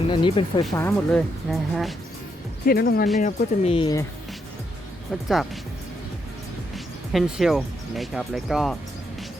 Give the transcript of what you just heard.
อันนี้เป็นไฟฟ้าหมดเลยนะฮะ ที่นั้นตรงนั้นนะครับก็จะมี รถจักร เฮนเชลนะครับแล้วก็